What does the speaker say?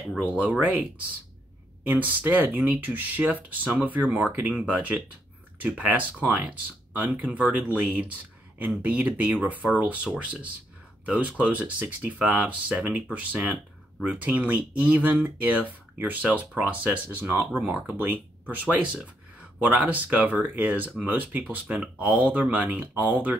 Real low rates. Instead, you need to shift some of your marketing budget to past clients, unconverted leads, and B2B referral sources. Those close at 65, 70% routinely, even if your sales process is not remarkably persuasive. What I discover is most people spend all their money, all their